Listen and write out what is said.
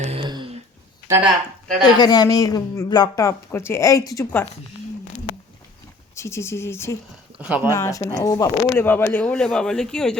Tata tata. এখানে আমি ব্লগটা অফ করছি। এই তুই চুপ কর। ছি ছি ছি ছি ছি। না শোনা, ও বাবা, ওলে বাবালে, ওলে বাবালে, কি হয়েছে?